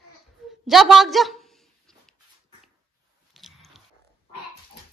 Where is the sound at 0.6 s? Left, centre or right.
Centre.